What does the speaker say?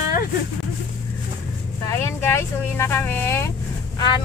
So, ayan guys, uwi na kami.